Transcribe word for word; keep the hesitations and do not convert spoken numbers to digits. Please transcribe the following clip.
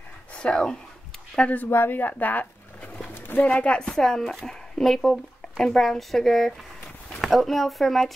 So that is why we got that. Then I got some maple and brown sugar oatmeal for my